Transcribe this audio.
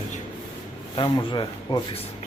Там уже офіс.